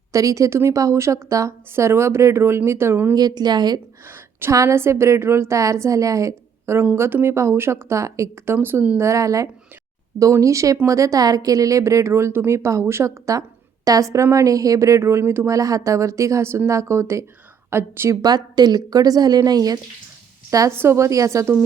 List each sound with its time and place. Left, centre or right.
0.1 s speech: right
1.7 s a woman's voice: right
4.7 s a woman's voice: right
6.9 s a woman's voice: right
8.4 s speech: right
9.0 s speech: right
15.4 s a woman's voice: right
18.1 s a woman's voice: right
20.7 s speech: right